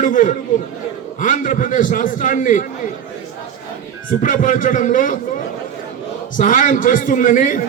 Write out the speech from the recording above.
ఆంధ్రప్రదేశ్ రాష్ట్రాన్ని శుభ్రపరచడంలో సహాయం చేస్తుందని.